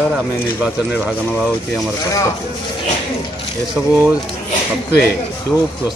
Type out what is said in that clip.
ଆମେ ନିର୍ବାଚନରେ ଭାଗ ନେବା ହେଉଛି ଆମର କର୍ତ୍ତବ୍ୟ। ଏସବୁ ସତ୍ତ୍ୱେ ଯେଉଁ।